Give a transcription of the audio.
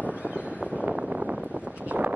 (no speech)